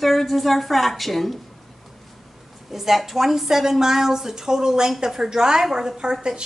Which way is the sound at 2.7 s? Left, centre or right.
Centre.